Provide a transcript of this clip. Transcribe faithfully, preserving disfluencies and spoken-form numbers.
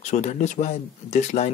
So that is why this line.